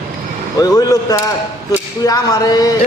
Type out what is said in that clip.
ওই লোকটা তো তুই আমারে।